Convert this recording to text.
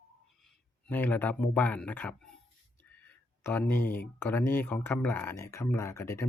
ในระดับหมู่บ้านนะครับ ตอนนี้กรณีของคำหล้าเนี่ยคำหล้าก็ได้ดำ